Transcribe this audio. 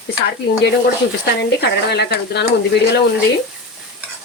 ఈసారి క్లీన్ చేయడం కూడా చూపిస్తానండి. కడగడం ఎలా కడుగుతున్నాను ముందు వీడియోలో ఉంది.